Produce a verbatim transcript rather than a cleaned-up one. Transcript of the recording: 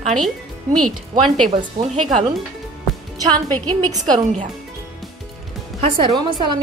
आणि मीठ one tablespoon हे घालून छानपैकी मिक्स करून घ्या. हा सर्व मसाला.